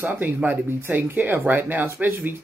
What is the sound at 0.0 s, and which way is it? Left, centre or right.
Speech, right.